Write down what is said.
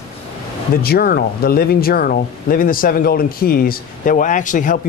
The journal, the living journal, Living the Seven Golden Keys, that will actually help you.